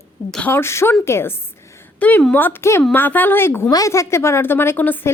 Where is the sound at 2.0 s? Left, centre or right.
Centre.